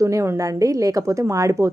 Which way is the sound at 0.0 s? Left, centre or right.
Right.